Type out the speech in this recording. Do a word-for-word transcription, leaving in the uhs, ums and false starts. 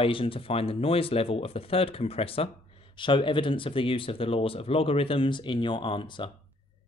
To find the noise level of the third compressor. Show evidence of the use of the laws of logarithms in your answer.